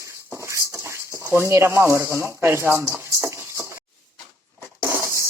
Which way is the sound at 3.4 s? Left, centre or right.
Right.